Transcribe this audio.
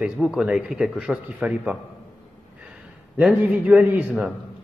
Facebook, on a écrit quelque chose qu'il ne fallait pas. L'individualisme.